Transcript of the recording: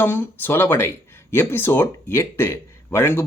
சொலவடை episode 8. வழங்கும்.